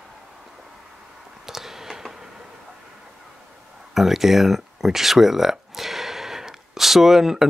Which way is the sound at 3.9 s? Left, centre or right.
Centre.